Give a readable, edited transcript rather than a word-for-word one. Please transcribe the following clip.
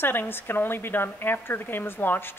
Settings can only be done after the game is launched.